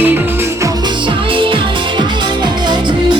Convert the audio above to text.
Do.